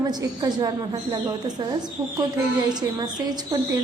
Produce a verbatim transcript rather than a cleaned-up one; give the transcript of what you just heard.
એક જ વારમાં હાથ લગાવતા સરસ ભૂક્કો થઈ જાય છે. એમાં સેજ પણ તેલ.